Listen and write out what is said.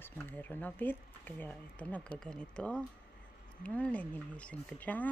Mag-renovate. Kaya ito nagkaganito. Linisin ko dyan.